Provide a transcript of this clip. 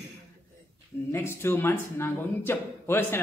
Next 2 months நான் கொஞ்சம் personal.